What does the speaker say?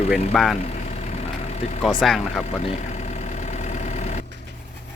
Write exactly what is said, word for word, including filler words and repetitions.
ริเวณบ้าน ที่ก่อสร้างนะครับวันนี้